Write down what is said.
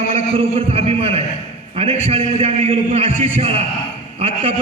आम्हाला खरोखरच अभिमान आहे. अनेक शाळेमध्ये आम्ही गेलो, पण अशी शाळा आता.